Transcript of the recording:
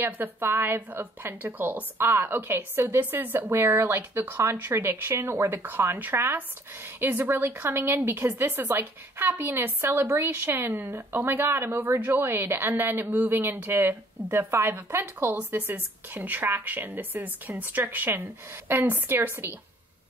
We have the Five of Pentacles. Ah, okay. So this is where like the contradiction or the contrast is really coming in, because this is like happiness, celebration. Oh my God, I'm overjoyed. And then moving into the Five of Pentacles, this is contraction. This is constriction and scarcity.